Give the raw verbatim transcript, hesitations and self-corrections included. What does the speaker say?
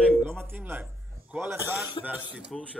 לא מתאים להם. כל אחד והסיפור שלו.